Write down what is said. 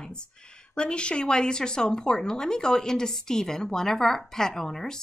Let me show you why these are so important. Let me go into Steven, one of our pet owners.